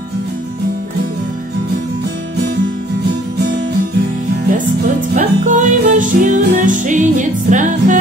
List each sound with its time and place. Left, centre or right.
5.1 s music: right